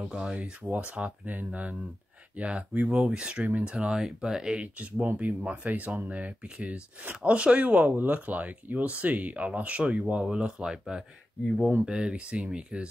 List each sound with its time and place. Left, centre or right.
0.1 s speech: centre
0.4 s speech: right
3.4 s speech: right
3.7 s speech: centre